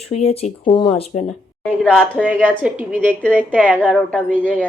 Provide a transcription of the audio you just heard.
শুয়েছি, ঘুম আসবে না। অনেক রাত হয়ে গেছে, টিভি দেখতে দেখতে 11টা বেজে গেছে।